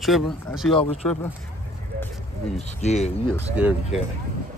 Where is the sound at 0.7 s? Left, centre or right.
Left.